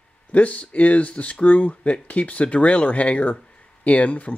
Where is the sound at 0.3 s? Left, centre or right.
Left.